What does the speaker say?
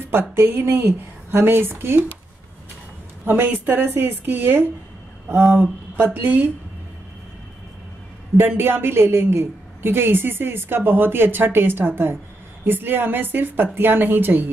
पत्ते ही नहीं, हमें इस तरह से इसकी ये पतली डंडियाँ भी ले लेंगे, क्योंकि इसी से इसका बहुत ही अच्छा टेस्ट आता है। इसलिए हमें सिर्फ पत्तियाँ नहीं चाहिए।